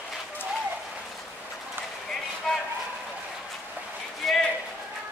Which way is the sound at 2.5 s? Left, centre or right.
Centre.